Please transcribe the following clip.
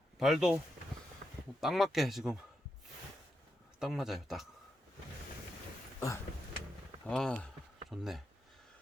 발도 딱 맞게 지금 딱 맞아요, 딱. 아, 좋네.